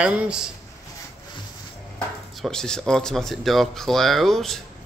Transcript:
Let's watch this automatic door close.